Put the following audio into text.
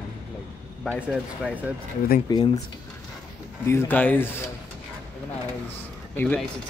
Like biceps, triceps, everything pains. These guys, Even our eyes. Even